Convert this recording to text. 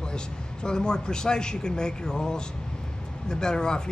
Place. So the more precise you can make your holes, the better off you.